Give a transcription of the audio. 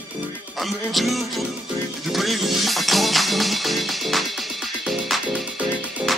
I loved you, you played with me. I called you.